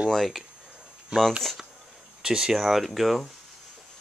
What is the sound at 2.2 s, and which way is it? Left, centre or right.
Speech, centre.